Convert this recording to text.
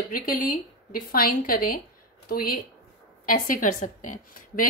Algebraically define करें तो ये ऐसे कर सकते हैं।